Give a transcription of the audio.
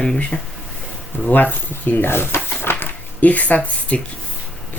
Się Władcy Tindalu. Ich statystyki.